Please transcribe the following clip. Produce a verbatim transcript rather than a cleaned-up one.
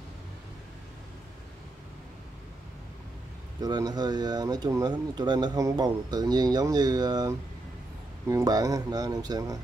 Chỗ đây nó hơi, nói chung nó chỗ đây nó không có bầu được tự nhiên giống như uh, nguyên bản ha. Đó anh em xem ha.